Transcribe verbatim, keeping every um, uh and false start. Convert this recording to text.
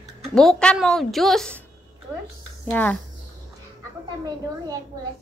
Bukan mau jus. Terus? Ya. Aku tambahin dulu ya gula.